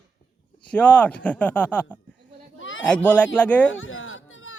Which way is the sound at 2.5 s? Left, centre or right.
Left.